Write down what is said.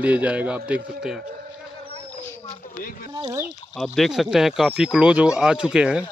लिए जाएगा। आप देख सकते हैं काफ़ी क्लोज आ चुके हैं।